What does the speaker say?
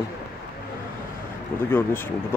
Burada gördüyünüz kimi burada.